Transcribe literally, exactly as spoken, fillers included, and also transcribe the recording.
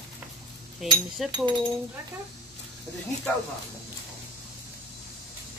In de pool. Lekker. Het is niet koud water.